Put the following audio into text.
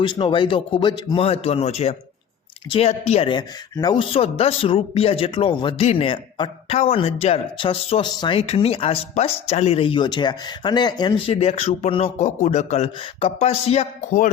નો વાયદો ખૂબ જ મહત્વનો છે, જે અત્યારે 910 રૂપિયા જેટલો વધીને 58,660ની આસપાસ ચાલી રહ્યો છે. અને એનસીડેક્સ ઉપરનો કોકુડકલ કપાસિયા ખોળ.